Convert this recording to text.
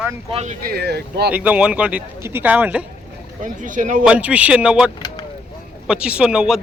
One quality है. एकदम one quality. किती काय म्हणले? 2590. 2590, 2590.